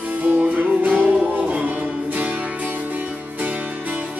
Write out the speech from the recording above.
For no one.